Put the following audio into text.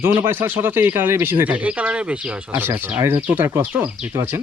যমুনাপাড়ি ছাগল সচরাচর এই কালারে বেশি হয়ে থাকে। এই কালারের বেশি হয়। আচ্ছা আচ্ছা, আর এটা তোতার ক্রস তো দেখতে পাচ্ছেন।